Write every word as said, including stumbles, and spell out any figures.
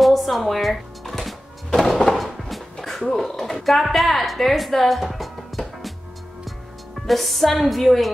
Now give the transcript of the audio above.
Somewhere. Cool. Got that. There's the the sun viewing.